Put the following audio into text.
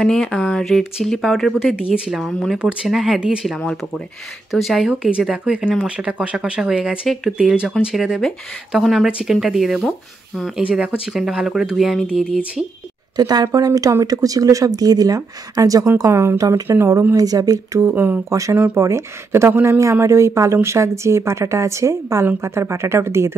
এখানে red chilli powder বোধহয় দিয়েছিলাম, আমার মনে পড়ছে না, হ্যাঁ দিয়েছিলাম অল্প করে। তো যাই হোক, এই যে দেখো এখানে মশলাটা কষা কষা হয়ে গেছে। একটু তেল যখন ছেড়ে দেবে তখন আমরা চিকেনটা দিয়ে দেবো। এই যে দেখো চিকেনটা ভালো করে ধুয়ে আমি দিয়ে দিয়েছি। তো তারপর আমি টমেটো কুচিগুলো সব দিয়ে দিলাম। আর যখন টমেটোটা নরম হয়ে যাবে একটু কষানোর পরে, তো তখন আমি আমার ওই পালং শাক যে বাটাটা আছে, পালং পাতার বাটাটা, ওটা দিয়ে দেবো।